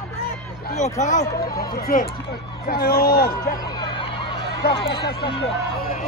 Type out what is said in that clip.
Come on, Kyle. Kyle. Cross, cross, cross, cross.